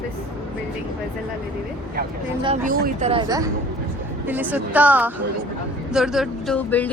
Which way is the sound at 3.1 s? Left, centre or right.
Centre.